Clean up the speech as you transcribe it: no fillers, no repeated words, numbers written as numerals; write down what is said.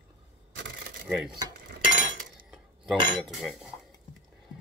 Grapes. Don't forget the grape.